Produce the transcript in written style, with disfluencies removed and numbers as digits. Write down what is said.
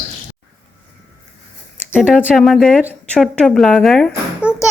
এটা হচ্ছে আমাদের ছোট্ট ব্লগার।